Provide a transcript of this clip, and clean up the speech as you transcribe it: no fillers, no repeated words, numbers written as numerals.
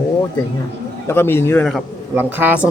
เจ๋งอะแล้วก็มีอย่างนี้ด้วยนะครับ หลังคาส